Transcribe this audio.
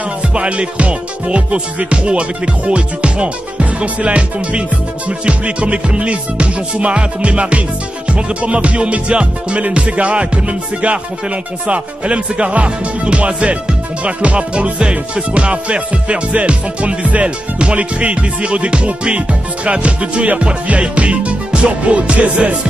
Disparaît l'écran, pour Rocco sous écrou, avec les crocs et du cran. Sous danser la haine comme Vince, on se multiplie comme les Gremlins, bouge en sous-marin comme les Marines. Je vendrai pas ma vie aux médias comme Hélène Ségara, qu'elle même s'égare quand elle entend ça. Elle aime Ségara comme toute demoiselle. On braque le rap, prend l'oseille, on fait ce qu'on a à faire sans faire zèle, sans prendre des ailes. Devant les cris, désireux des groupies, tous créatures de Dieu, y a pas de VIP. Turbo, diesel.